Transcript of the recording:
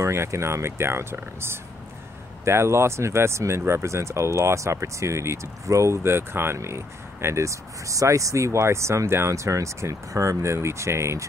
Economic downturns. That lost investment represents a lost opportunity to grow the economy and is precisely why some downturns can permanently change